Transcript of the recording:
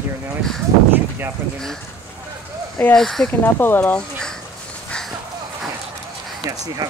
Here now, see the gap underneath? Yeah, it's picking up a little. Yeah, see how